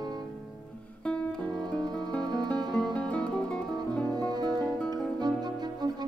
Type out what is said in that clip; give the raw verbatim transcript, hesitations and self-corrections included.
(no speech)